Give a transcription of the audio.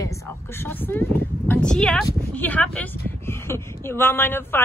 Ist auch geschossen. Und hier habe ich, hier war meine